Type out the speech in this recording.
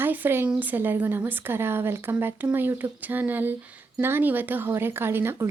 Hi friends, ಎಲ್ಲರಿಗೂ ನಮಸ್ಕಾರ. Welcome back to my YouTube channel. ನಾನಿವತ್ತು ಅವರೆಕಾಳಿನ.